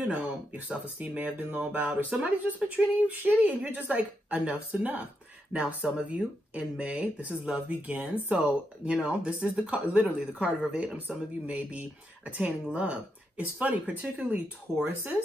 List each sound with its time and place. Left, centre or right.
0.1 s speech: right
11.0 s speech: right
14.8 s speech: right